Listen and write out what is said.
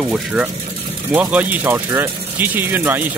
50，磨合1小时，机器运转1小。